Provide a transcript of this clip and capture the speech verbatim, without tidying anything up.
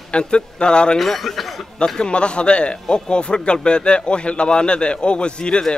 Inta daraaragna dadka madaxda eh oo Koonfur Galbeed eh oo xildhibaanada eh oo wasiirada eh.